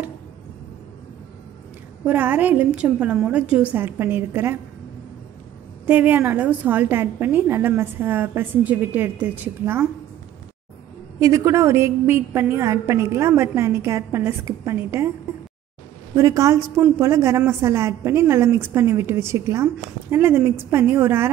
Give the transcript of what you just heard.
ஒரு அரை எலுமிச்சம்பழமோட juice add பண்ணியிருக்கிறேன். தேவையான அளவு சால்ட் ஆட் பண்ணி நல்லா பிசைஞ்சு விட்டு எடுத்து வச்சுக்கலாம். இது கூட ஒரு எக் பீட் பண்ணி ஆட் பண்ணிக்கலாம். பட் நான் இன்றைக்கி ஆட் பண்ணல, ஸ்கிப் பண்ணிட்டேன். ஒரு 1/4 ஸ்பூன் போல் கரம் மசாலா ஆட் பண்ணி நல்லா மிக்ஸ் பண்ணி விட்டு வச்சுக்கலாம். நல்லா இதை மிக்ஸ் பண்ணி ஒரு அரை